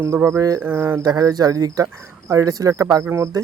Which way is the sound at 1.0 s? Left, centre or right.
Right.